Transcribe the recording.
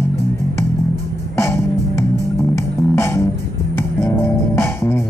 (no speech)